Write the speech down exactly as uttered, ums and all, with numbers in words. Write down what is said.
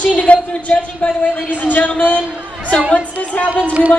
To go through judging, by the way, ladies and gentlemen. So once this happens, we want